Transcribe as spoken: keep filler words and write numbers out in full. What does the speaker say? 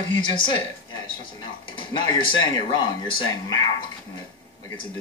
He just said. Yeah, I just want some milk. No, you're saying it wrong. You're saying milk. Like it's a